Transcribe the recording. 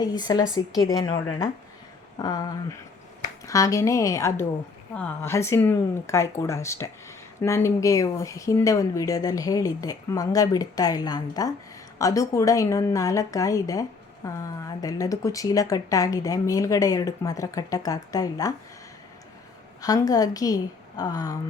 ಈ ಸಲ ಸಿಕ್ಕಿದೆ, ನೋಡೋಣ. ಹಾಗೆಯೇ ಅದು ಹಲಸಿನಕಾಯಿ ಕೂಡ ಅಷ್ಟೆ. ನಾನು ನಿಮಗೆ ಹಿಂದೆ ಒಂದು ವಿಡಿಯೋದಲ್ಲಿ ಹೇಳಿದ್ದೆ, ಮಂಗ ಬಿಡ್ತಾ ಇಲ್ಲ ಅಂತ. ಅದು ಕೂಡ ಇನ್ನೊಂದು 4 ಕಾಯಿ ಇದೆ. ಅದೆಲ್ಲದಕ್ಕೂ ಚೀಲ ಕಟ್ಟಾಗಿದೆ, ಮೇಲ್ಗಡೆ ಎರಡಕ್ಕೆ ಮಾತ್ರ ಕಟ್ಟೋಕ್ಕಾಗ್ತಾ ಇಲ್ಲ. ಹಾಗಾಗಿ.